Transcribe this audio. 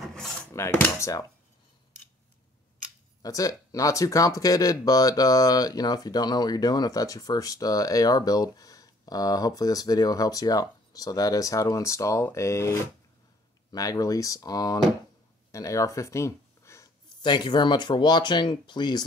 Mag drops out. That's it. Not too complicated, but you know, if you don't know what you're doing, if that's your first AR build, hopefully this video helps you out. So that is how to install a mag release on an AR-15. Thank you very much for watching. Please